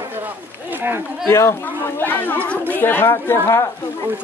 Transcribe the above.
Iâu. Che pha, che pha.